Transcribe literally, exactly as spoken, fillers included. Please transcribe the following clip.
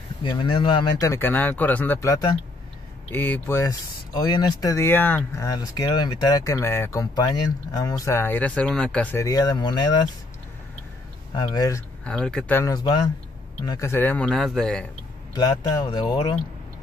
Bienvenidos nuevamente a mi canal Corazón de Plata. Y pues hoy en este día ah, los quiero invitar a que me acompañen. Vamos a ir a hacer una cacería de monedas. A ver, a ver qué tal nos va. Una cacería de monedas de plata o de oro.